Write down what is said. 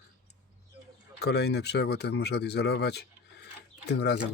Kolejny przewód ten muszę odizolować. Tym razem.